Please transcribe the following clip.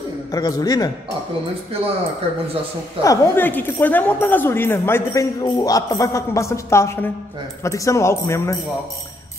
Era gasolina? Ah, pelo menos pela carbonização que tá. Ah, vamos ver aqui, que coisa não é moto da gasolina, mas depende, vai ficar com bastante taxa, né? É. Vai ter que ser no álcool mesmo, né? No álcool.